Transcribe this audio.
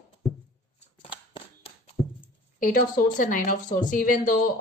Eight of Swords and Nine of Swords. Even though